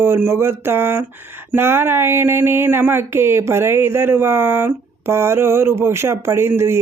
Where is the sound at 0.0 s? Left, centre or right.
Right.